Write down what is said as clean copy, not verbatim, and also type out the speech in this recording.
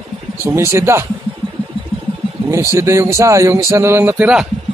Sumisid na. Sumisid na yung isa. Yung isa na lang natira.